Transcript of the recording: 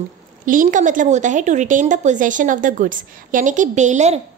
लीन का मतलब होता है to retain the possession of the goods, यानी कि बेलर।